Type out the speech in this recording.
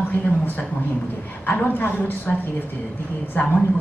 خیلی مثبت مهم بوده. الان تغییرات صورت گرفته دیگه، زمان.